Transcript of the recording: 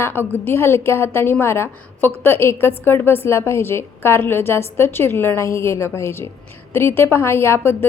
अगदी हलक्या हाताने मारा, फक्त एकच कट बसला पाहिजे, कारलं जास्त चिरलं नाही गेलं पाहिजे. तर इथे पहा, या पद्धतीने.